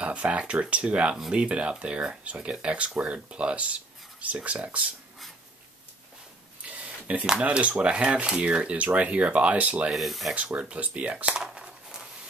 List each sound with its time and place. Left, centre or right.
0.0 s speech: right
6.7 s a sound: right
7.2 s speech: centre
9.8 s speech: centre
10.3 s speech: right
11.3 s a sound: centre